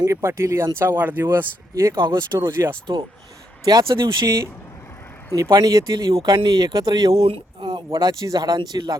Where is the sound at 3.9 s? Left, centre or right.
Right.